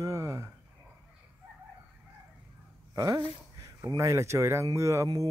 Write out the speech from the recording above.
Đấy, hôm nay là trời đang mưa âm u.